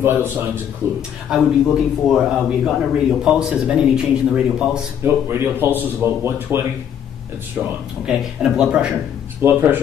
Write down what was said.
Vital signs include? I would be looking for, we had gotten a radial pulse. Has there been any change in the radial pulse? Nope, radial pulse is about 120 and strong. Okay, and a blood pressure? His blood pressure